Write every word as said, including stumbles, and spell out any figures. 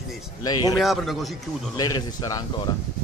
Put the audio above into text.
Cinese. Lei Come aprono così chiudono. Lei resisterà ancora?